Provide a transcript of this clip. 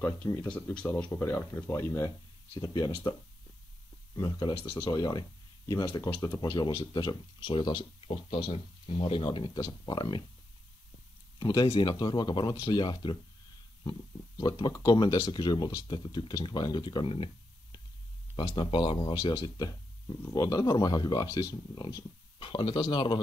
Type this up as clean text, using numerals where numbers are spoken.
Kaikki mitä se yksi talouspaperiarkki nyt vaan imee siitä pienestä möhkäleestä sitä soijaa, niin imee sitä kosteutta pois, jolloin sitten se soija taas ottaa sen marinaadin itseensä paremmin. Mutta ei siinä, tuo ruoka varmaan tässä on jäähtynyt. Voitte vaikka kommenteissa kysyä multa sitten, että tykkäsinkö vai enkö tykännyt, niin päästään palaamaan asiaan sitten. On tämä varmaan ihan hyvää. Siis annetaan sen arvo.